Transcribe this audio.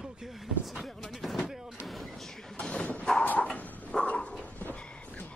Okay, I need to sit down. I need to sit down. Oh, God.